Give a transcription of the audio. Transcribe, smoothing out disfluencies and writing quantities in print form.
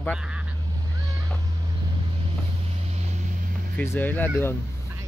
Vắt. Phía dưới là đường.